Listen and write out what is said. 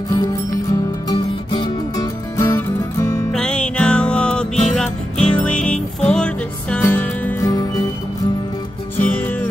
Right now I'll be right here waiting for the sun to